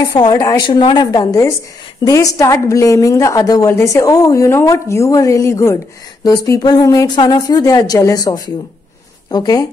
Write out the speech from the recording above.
Fault, I should not have done this. They start blaming the other world. They say, oh, you know what? You were really good. Those people who made fun of you, they are jealous of you. Okay?